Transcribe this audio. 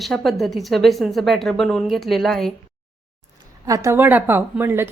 अशा पद्धतीचं बेसनचं बॅटर बनवून घेतलेलं आहे. आता वडापाव म्हणलं.